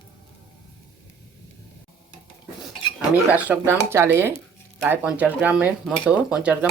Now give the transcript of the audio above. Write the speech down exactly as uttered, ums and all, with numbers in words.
আমি পাঁচশো গ্রাম চালে প্রায় পঞ্চাশ গ্রামের মতো, পঞ্চাশ গ্রাম।